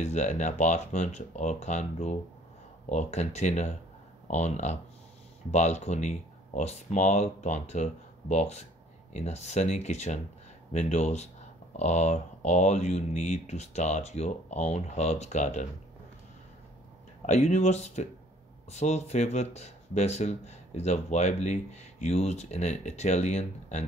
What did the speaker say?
Is an apartment or condo or container on a balcony or small planter box in a sunny kitchen windows are all you need to start your own herbs garden. A universal favorite, basil is a widely used in Italian and